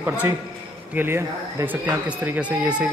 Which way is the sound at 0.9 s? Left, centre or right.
Right.